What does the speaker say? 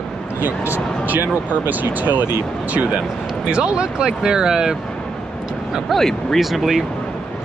You know, just general purpose utility to them. These all look like they're probably reasonably